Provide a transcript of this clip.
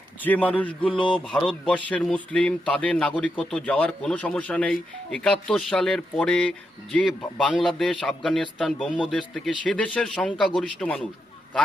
যে মানুষগুলো ভারতবর্ষের মুসলিম তাদের নাগরিকত্ব যাওয়ার কোনো সমস্যা নেই। ৭১ সালের পরে যে বাংলাদেশ, আফগানিস্তান, ব্রহ্মদেশ থেকে সে দেশের সংখ্যাগরিষ্ঠ মানুষ।